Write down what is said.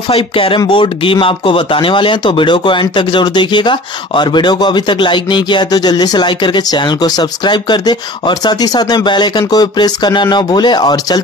5 carrom board game आपको बताने वाले हैं, तो वीडियो को एंड तक जरूर देखिएगा। और वीडियो को अभी तक लाइक नहीं किया है तो जल्दी से लाइक करके चैनल को सब्सक्राइब कर दे और साथ ही साथ में बेल आइकन को प्रेस करना न भूले। और चलते।